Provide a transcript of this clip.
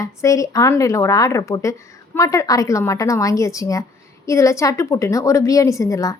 சரி, ஆன்லைனில் ஒரு ஆர்டரை போட்டு மட்டன் 1/2 கிலோ மட்டனை வாங்கி வச்சுங்க. இதில் சட்டு புட்டுன்னு ஒரு பிரியாணி செஞ்சிடலாம்.